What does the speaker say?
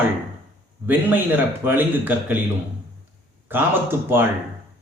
வெண்மை நிற பளிங்கு கற்களிலும், காமத்துப்பால்.